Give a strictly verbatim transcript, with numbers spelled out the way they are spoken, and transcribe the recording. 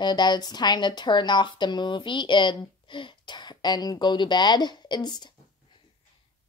Uh, that it's time to turn off the movie and and go to bed. Instead.